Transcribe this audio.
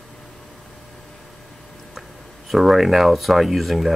So right now it's not using that.